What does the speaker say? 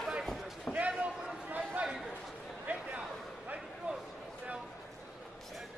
Can't open them right. Head down. Right throat. Down.